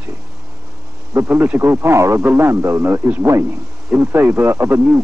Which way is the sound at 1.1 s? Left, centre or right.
Right.